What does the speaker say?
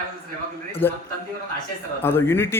ಯಾವಾಗಲ್ರಿ ನಮ್ಮ ತಂದೆಯವ್ರ ಒಂದು ಆಶೆ ಸರ್. ಅದು ಯುನಿಟಿ.